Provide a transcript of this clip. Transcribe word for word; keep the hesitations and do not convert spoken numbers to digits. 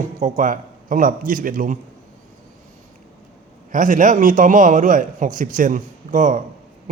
กว่าๆสำหรับ ยี่สิบเอ็ด หลุม หาเสร็จแล้วมีตอม่อมาด้วย หกสิบ เซนก็